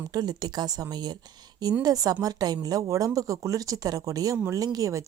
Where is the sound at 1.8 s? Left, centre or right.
Right.